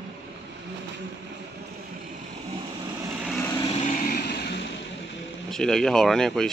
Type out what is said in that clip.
ꯉꯁꯤꯗꯒꯤ ꯍꯧꯔꯅꯤ ꯑꯩꯈꯣꯏ꯫